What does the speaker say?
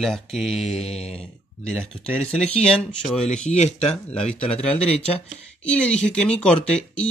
Las que ustedes elegían. Yo elegí esta, la vista lateral derecha, y le dije que mi corte.